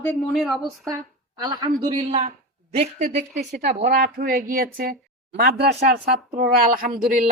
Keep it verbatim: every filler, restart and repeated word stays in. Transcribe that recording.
মনের অবস্থা আলহামদুলিল্লাহ দেখতে দেখতে সেটা ভরাট হয়ে গিয়েছে। মাদ্রাসার ছাত্ররা আলহামদুলিল্লাহ।